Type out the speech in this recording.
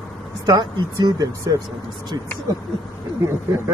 Start eating themselves on the streets.